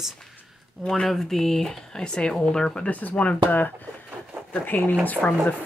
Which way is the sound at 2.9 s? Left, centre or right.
Left.